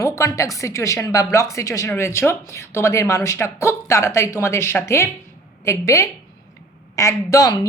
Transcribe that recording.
No contact situation বা block সিচুয়েশনে রয়েছে, তোমাদের মানুষটা খুব তাড়াতাড়ি তোমাদের সাথে দেখবে একদম।